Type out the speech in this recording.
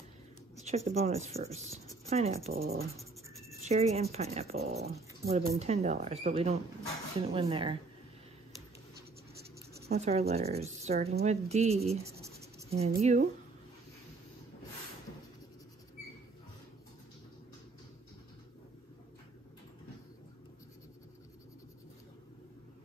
Let's check the bonus first. Pineapple, cherry and pineapple would have been $10, but we didn't win there. What's our letters? Starting with D and U.